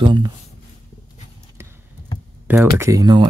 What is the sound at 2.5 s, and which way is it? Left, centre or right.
Speech, centre.